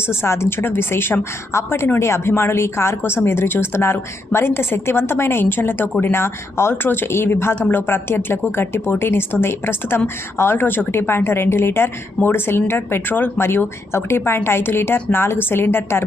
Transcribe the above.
సాధించడం విశేషం. అప్పటి నుండి అభిమానులు ఈ కారు కోసం ఎదురు చూస్తున్నారు. మరింత శక్తివంతమైన ఇంజన్లతో కూడిన ఆల్ట్రోజ్ ఈ విభాగంలో ప్రత్యర్థులకు గట్టి పోటీనిస్తుంది. ప్రస్తుతం ఆల్ట్రోజ్ 1.2 litre 3 cylinder petrol మరియు 1.5 litre 4 cylinder.